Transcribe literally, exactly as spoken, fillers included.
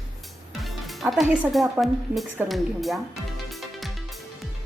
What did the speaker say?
आता हे सगळं आपण मिक्स करून घेऊया.